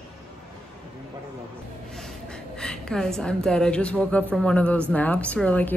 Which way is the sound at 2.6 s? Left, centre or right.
Centre.